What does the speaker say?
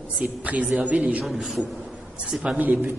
C'est préserver les gens du faux. Ça, c'est parmi les buts.